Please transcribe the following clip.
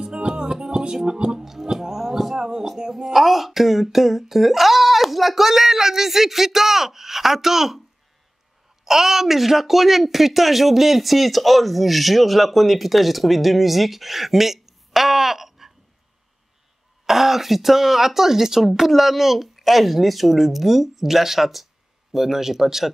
Oh, ah, je la connais, la musique, putain. Attends. Oh, mais je la connais, putain, j'ai oublié le titre. Oh, je vous jure, je la connais, putain, j'ai trouvé deux musiques. Mais, ah, ah, putain, attends, je l'ai sur le bout de la langue. Eh, je l'ai sur le bout de la chatte. Bah non, j'ai pas de chatte.